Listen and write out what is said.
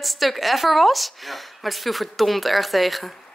Stuk ever was. Ja. Maar het viel verdomd erg tegen.